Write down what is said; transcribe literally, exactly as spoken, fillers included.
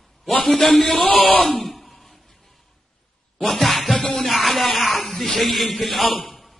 وتدمرون وتعتدون على أعز شيء في الأرض.